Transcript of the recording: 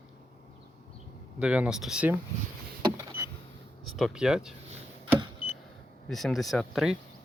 97, 105, 83.